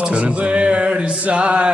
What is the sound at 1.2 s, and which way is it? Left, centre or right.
Speech, right.